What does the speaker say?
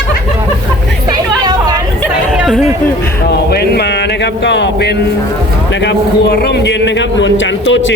ไซส์เดียวกันไซส์เดียวกัน ก็เว้นมานะครับก็เป็น นะครับครัวร่มเย็นนะครับนวลจันทร์โต๊ะจี